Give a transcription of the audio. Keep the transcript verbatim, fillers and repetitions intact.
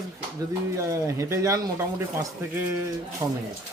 যদি আহ, হেঁটে যান মোটামুটি পাঁচ থেকে ছ মিনিট।